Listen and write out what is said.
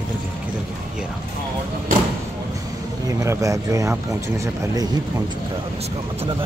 किधर गया, किधर गया? ये रहा। ये मेरा बैग जो है यहाँ पहुँचने से पहले ही पहुँच चुका है और इसका मतलब है।